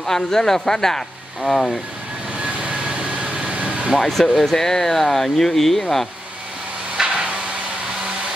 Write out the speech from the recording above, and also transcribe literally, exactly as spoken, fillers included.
Ăn rất là phát đạt. À, mọi sự sẽ là như ý mà.